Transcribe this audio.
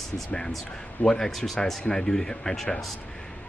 Bands. What exercise can I do to hit my chest?